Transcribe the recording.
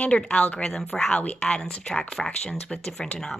Standard algorithm for how we add and subtract fractions with different denominators.